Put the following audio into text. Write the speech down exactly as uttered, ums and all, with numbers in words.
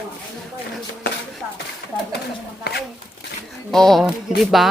Oo, di ba?